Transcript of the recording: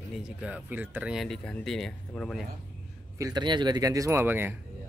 Ini juga filternya diganti nih ya teman-teman ya. Filternya juga diganti semua bang ya. Iya.